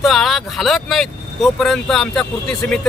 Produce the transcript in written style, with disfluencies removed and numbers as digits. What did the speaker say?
आळा घालत नाहीत तोपर्यंत आमच्या कृती समिती.